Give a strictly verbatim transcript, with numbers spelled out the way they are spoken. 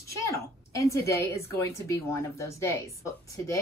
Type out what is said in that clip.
Channel. And today is going to be one of those days. Today